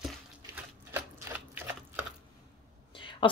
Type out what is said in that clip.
I'll